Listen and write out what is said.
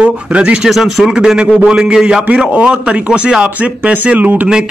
Registration शुल्क देने को बोलेंगे या फिर और तरीकों से आपसे पैसे लूटने।